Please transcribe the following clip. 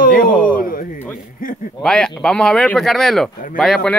Vaya, vamos a ver pues, Carmelo. Vaya a poner.